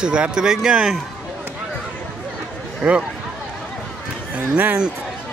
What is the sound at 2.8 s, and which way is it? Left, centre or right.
Speech, centre.